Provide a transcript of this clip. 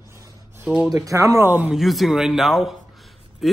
So the camera I'm using right now